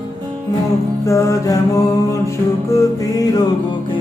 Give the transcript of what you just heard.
মুক্তা যেমন শুকতির বুকে।